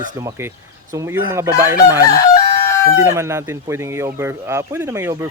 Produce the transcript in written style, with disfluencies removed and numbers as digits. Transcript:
Lumaki. So yung mga babae naman, hindi naman natin pwedeng i-over, pwede naman i-over.